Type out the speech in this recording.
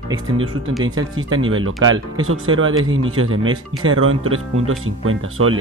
Extendió su tendencia alcista a nivel local, que se observa desde inicios de mes y cerró en 3.50 soles.